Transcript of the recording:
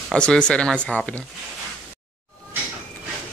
As coisas serem mais rápidas.